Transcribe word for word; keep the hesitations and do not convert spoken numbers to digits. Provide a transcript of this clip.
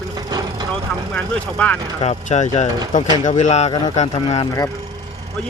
เราทำงานเพื่อชาวบ้านเนี่ยครับ ครับใช่ใช่ต้องแข่งกับเวลากันนะการทำงานนะครับ เพราะ